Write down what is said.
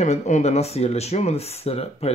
Hemen onu da nasıl yerleşiyor onu da sizlere paylaşayım.